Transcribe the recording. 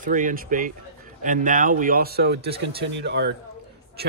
3-inch bait. And now we also discontinued our